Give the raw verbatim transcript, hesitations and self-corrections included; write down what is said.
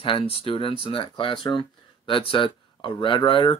ten students in that classroom that said a Red Ryder.